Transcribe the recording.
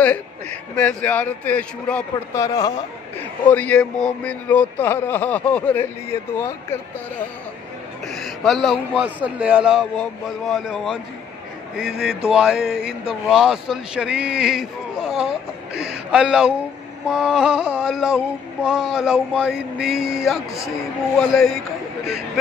मैं ज़ियारत अशूरा पढ़ता रहा और ये मोमिन रोता रहा और मेरे लिए दुआ करता रहा। अल्लाहुम्मा सल्ली अला मुहम्मद व आले। हाँ जी, इस दुआए इंद रासल शरीफ। अल्लाहुम्मा अल्लाहुम्मा अल्लाहुम्मा इन्नी अक़सिमु अलैका।